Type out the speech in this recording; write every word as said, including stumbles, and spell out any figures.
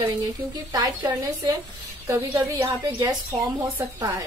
करेंगे, क्योंकि टाइट करने से कभी कभी यहाँ पे गैस फॉर्म हो सकता है।